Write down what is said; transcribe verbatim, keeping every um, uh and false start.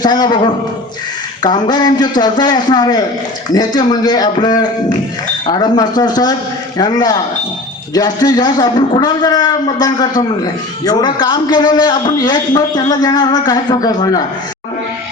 सांगा बघू. कामगारांचे तळतळ असणारे नेते म्हणजे आपले आडम मास्तर साहेब. यांना जास्तीत जास्त आपण कुणाला जरा मतदान करतो म्हणजे एवढं काम केलेलं आहे, आपण एक मत त्यांना देणार काय चूक आहे सांगा.